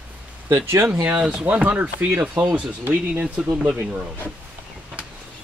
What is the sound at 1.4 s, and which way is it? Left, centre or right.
Speech, right.